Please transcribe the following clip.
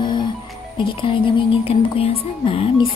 Bagi kalian yang menginginkan buku yang sama, bisa.